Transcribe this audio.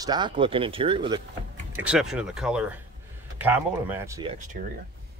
Stock looking interior with the exception of the color combo to match the exterior.